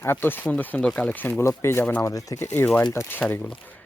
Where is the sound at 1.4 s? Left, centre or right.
Left.